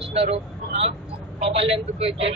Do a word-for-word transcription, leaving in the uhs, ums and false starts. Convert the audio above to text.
చేసినారు? ఆ? మమ్మల్ని ఎందుకు ఇది?